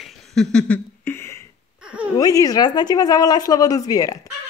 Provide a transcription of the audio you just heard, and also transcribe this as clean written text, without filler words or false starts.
Uvidíš, raz na teba zavolá slobodu zvierat.